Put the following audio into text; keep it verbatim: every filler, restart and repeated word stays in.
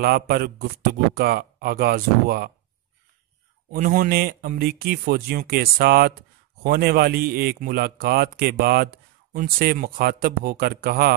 पर गुफ्तगू का आगाज़ हुआ। उन्होंने अमरीकी फ़ौजियों के साथ होने वाली एक मुलाकात के बाद उनसे मुखातब होकर कहा।